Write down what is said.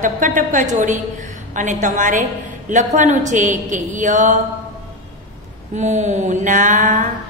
ટપકા ટપકા જોડી અને તમારે લખવાનું છે કે ય મુ ના.